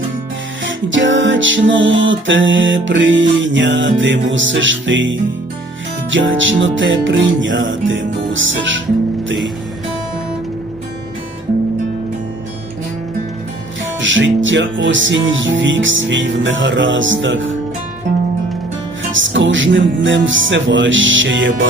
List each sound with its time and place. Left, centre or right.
0.6 s music: right
14.0 s music: right
19.1 s music: right